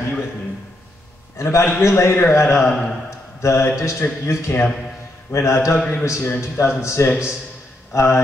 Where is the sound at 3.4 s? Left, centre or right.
Left.